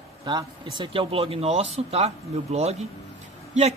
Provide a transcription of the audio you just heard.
Tá? Esse aqui é o blog nosso, tá? Meu blog. E aqui